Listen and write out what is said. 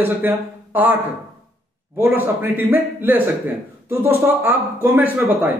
ले सकते हैं, 8 बॉलर्स अपनी टीम में ले सकते हैं। तो दोस्तों आप कमेंट्स में बताएं।